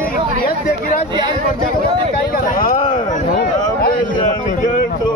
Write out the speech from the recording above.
ये देखी रहा।